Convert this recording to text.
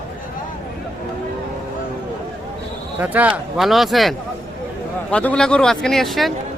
চাচা ভালো আছেন? কতগুলা গরু আজকে নিয়ে এসছেন?